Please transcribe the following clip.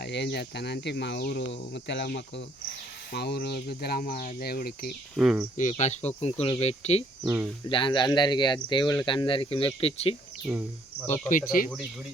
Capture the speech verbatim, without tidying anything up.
ఏం చేస్తానంటే మా ఊరు ముత్యాలమ్మకు, మా ఊరు దుద్దలమ్మ దేవుడికి ఉమ్, ఈ పసుపు కుంకుమలు పెట్టి ఉమ్, దాని అందరికి ఆ దేవుళ్ళకి అందరికి మెప్పించి ఉమ్. ఒప్పించి.